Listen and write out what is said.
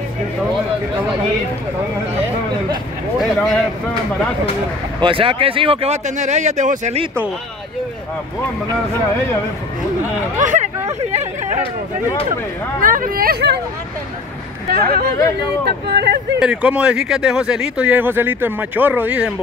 O sea que ese hijo que va a tener ella es de Joselito. Ah, vos mandar a hacer a ella, ven, porque vos tenés... No, vieja. Joselito, pobrecito. Pero ¿y cómo decir que es de Joselito? Y es Joselito es machorro, dicen.